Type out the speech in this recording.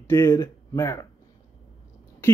Did matter.